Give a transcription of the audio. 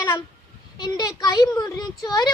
എന്റെ കൈ മുറിഞ്ഞ് ചോര.